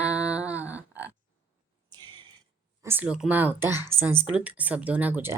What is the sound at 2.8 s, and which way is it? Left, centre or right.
Speech, centre.